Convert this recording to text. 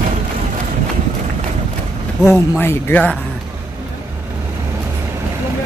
Oh my God.